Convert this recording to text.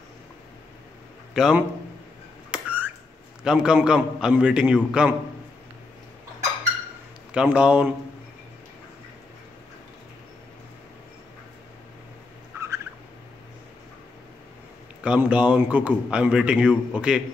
Come. Come, come, come. I'm waiting you. Come. Come down. Come down, Cuckoo. I'm waiting you. Okay.